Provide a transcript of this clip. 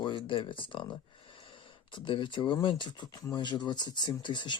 9 стане. Тут 9 елементів, тут майже 27 тисяч.